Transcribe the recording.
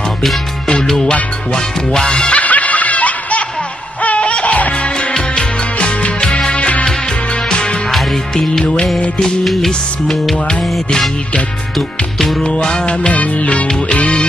بتقول وك وك وك. عارف الواد اللي اسمه عادل جاب دكتور وعمل له إيه؟